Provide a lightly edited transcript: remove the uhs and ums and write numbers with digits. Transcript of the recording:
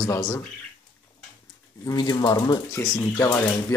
Lazım. Ümidim var mı? Kesinlikle var yani. Bir